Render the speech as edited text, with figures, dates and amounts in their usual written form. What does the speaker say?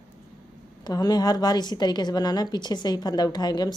तो हमें हर बार इसी तरीके से बनाना है, पीछे से ही फंदा उठाएंगे हम।